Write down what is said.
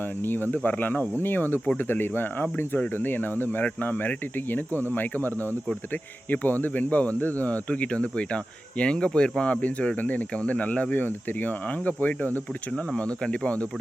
நீ வந்து வரலன்னா உன்னையும் வந்து போட்டு தள்ளிடுவேன் அப்படின்னு சொல்லிட்டு வந்து என்னை வந்து மிரட்டினா. மிரட்டிட்டு எனக்கும் வந்து மயக்க மருந்தை வந்து கொடுத்துட்டு இப்போ வந்து வெண்பா வந்து தூக்கிட்டு வந்து போயிட்டான். எங்கே போயிருப்பான் அப்படின்னு சொல்லிட்டு வந்து எனக்கு வந்து நல்லாவே வந்து தெரியும். அங்கே போயிட்டு வந்து பிடிச்சோன்னா நம்ம வந்து கண்டிப்பாக வந்து.